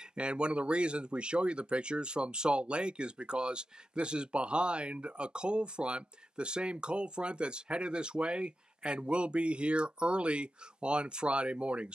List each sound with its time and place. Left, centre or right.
0.1 s speech: right